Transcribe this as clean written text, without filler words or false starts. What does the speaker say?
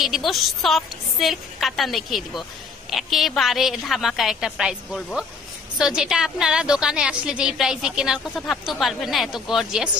দিব soft silk কাতান দেখিয়ে দিব, একেবারে ধামাকা একটা প্রাইস বলবো। সো যেটা আপনারা দোকানে আসলে যেই প্রাইসে কেনার কথা ভাবতেও পারবেন না, এত গর্জিয়াস।